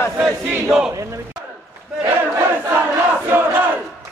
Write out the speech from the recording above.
Asesino. ¡Vergüenza nacional!